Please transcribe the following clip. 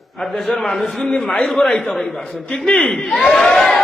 আর দেশর মানুষগুন মাইর করাইতা করি বাসন, ঠিক নি?